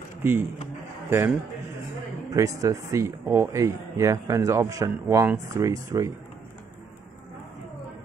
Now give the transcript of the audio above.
D. Then press the C or A. Yeah, find the option 133.